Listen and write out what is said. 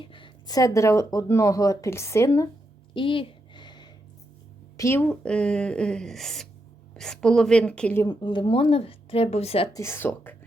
Цедра одного апельсина і пів з половинки лимона треба взяти сок.